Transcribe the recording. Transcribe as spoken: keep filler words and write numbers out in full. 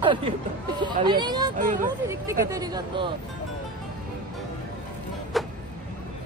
ありがとう。ありがとう。マジで来てくれてありがとう。